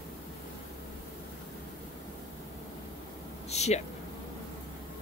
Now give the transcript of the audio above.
Shit.